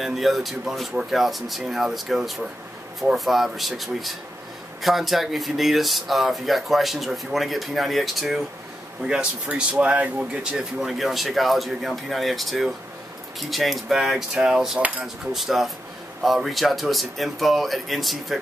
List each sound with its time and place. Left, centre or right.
0.0 s speech: centre
9.0 s speech: centre
10.8 s speech: centre